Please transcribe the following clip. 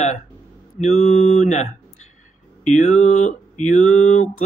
Nune. Yu.